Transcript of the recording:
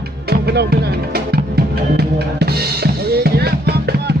ลงไปลงไปเลยเอาอีกอีก